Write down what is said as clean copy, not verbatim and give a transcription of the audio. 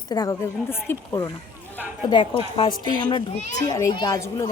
থাকো, কেউ কিন্তু স্কিপ করো না। তো দেখো ফার্স্টেই আমরা ঢুকছি আর এই গাছগুলো।